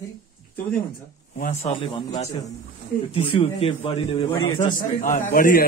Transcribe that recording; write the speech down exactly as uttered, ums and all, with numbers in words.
त्यो पनि हुन्छ। उहाँ सरले भन्नुभएको थियो, टिस्यु के बडीले उयो बनाउँछ, बडी।